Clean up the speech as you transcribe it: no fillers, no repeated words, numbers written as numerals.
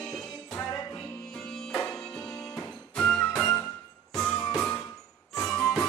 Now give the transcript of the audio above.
धरती।